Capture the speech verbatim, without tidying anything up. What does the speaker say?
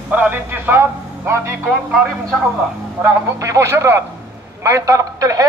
راه الانتصار غادي يكون قريب ان شاء الله، راه بمجرد ما ينطلق التلحين.